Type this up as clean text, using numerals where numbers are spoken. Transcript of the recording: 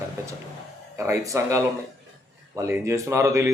కనిపించట్లేదు. రైతు సంఘాలు ఉన్నాయి, వాళ్ళు ఏం చేస్తున్నారో తెలియదు.